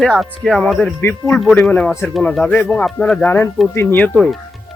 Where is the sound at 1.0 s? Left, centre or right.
Left.